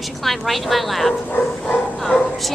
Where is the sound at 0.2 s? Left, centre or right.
Centre.